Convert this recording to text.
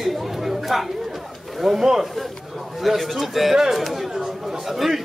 One more. That's two for Dan. Three.